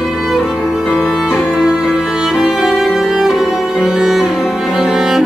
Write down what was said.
(no speech)